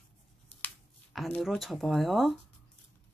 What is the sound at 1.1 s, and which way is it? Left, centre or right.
Speech, centre.